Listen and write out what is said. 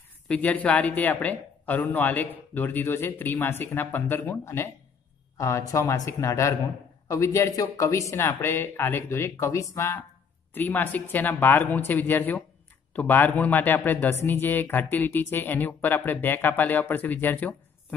વિદ્યાર્થીઓ, આ રીતે આપણે અરુણનો આલેખ દોરી દીધો છે. ત્રિમાસિકના 15 ગુણ અને 6 માસિકના 18 ગુણ. હવે વિદ્યાર્થીઓ, કવિશના આપણે આલેખ દોરીએ. કવિશમાં ત્રિમાસિક છે એના 12 ગુણ છે વિદ્યાર્થીઓ. તો 12 ગુણ માટે આપણે 10ની જે ઘાટી લીટી છે એની ઉપર આપણે બે કાપા લેવા પડશે વિદ્યાર્થીઓ.